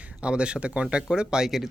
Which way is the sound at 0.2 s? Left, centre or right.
Right.